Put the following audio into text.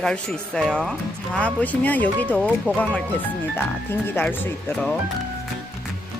갈 수 있어요. 자, 보시면 여기도 보강을 됐습니다. 딩기 달 수 있도록.